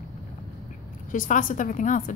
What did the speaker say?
She's fast with everything else. I